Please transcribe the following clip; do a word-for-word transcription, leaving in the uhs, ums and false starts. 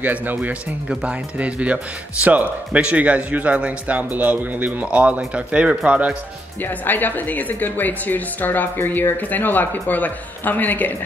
You guys know we are saying goodbye in today's video. So make sure you guys use our links down below. We're gonna leave them all linked, our favorite products. Yes, I definitely think it's a good way too to start off your year, because I know a lot of people are like, I'm gonna get